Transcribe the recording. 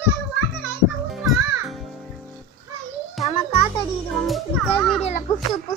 செம காத்தடிக்குது. உங்களுக்கு பிடிச்ச வீடியோல புதுசு.